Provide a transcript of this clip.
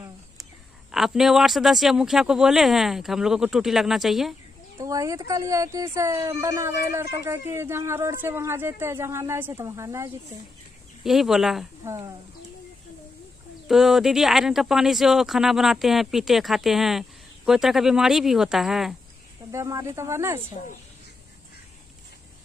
आपने वार्ड सदस्य या मुखिया को बोले हैं कि हम लोगों को टूटी लगना चाहिए? तो वही तो कहलिए कि से बनाबै लए कहलकै कि जहाँ रोड छै वहाँ जेतै, जहाँ नहीं छै तो वहाँ नहीं जेतै। यही बोला? हाँ। तो दीदी, आयरन का पानी से वो खाना बनाते हैं, पीते खाते हैं, कोई तरह का बीमारी भी होता है? तो बीमारी तो बनै छै।